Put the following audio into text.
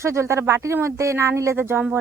জল তার বাটির মধ্যে না নিলে তো জমবো।